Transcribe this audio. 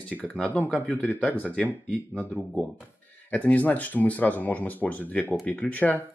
Как на одном компьютере, так затем и на другом. Это не значит, что мы сразу можем использовать две копии ключа.